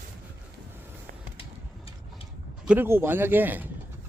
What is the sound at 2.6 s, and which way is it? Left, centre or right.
Speech, centre.